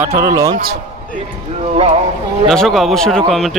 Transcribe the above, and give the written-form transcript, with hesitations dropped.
18 launch. দর্শক অবশ্যই একটু কমেন্টে।